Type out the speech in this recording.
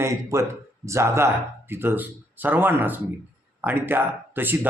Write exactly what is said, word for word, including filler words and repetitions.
इतपत जागा आहे तिथं सर्वांनाच मिळेल आणि त्या तशी.